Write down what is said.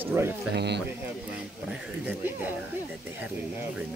Right. But I heard that they had a law in.